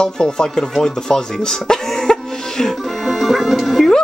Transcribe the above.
Helpful if I could avoid the fuzzies.